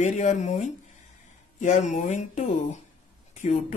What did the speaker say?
Where you are moving? You are moving to Q2.